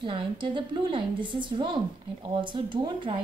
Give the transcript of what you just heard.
line till the blue line. This is wrong. And also don't write.